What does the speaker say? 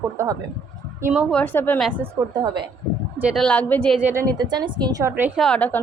করতে হবে, ইমো হোয়াটসঅ্যাপে মেসেজ করতে হবে। যেটা লাগবে, যে যেটা নিতে চান স্ক্রিনশট রেখে অর্ডার।